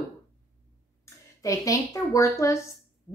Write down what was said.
They think they're worthless.